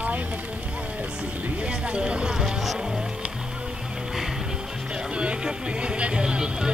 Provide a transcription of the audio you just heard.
As the leaves turn brown. And we could be together.